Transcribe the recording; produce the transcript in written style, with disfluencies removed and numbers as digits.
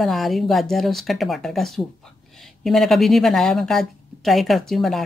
बना रही हूँ गाजर और उसका टमाटर का सूप। ये मैंने कभी नहीं बनाया, मैं कहा ट्राई करती हूँ बना।